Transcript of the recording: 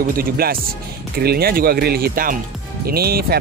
2017. Grillnya juga grill hitam. Ini.